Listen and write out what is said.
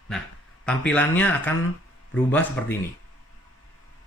Nah, tampilannya akan berubah seperti ini.